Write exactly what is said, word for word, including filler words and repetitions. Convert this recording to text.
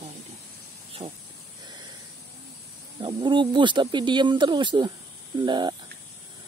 Sok. Nggak berubus tapi diem terus tuh. Nggak.